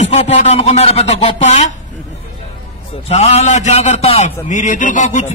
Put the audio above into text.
తీసుకోపోవటం అనుకున్నారు పెద్ద గొప్ప. చాలా జాగ్రత్త, మీరు ఎదురుగా కూర్చు.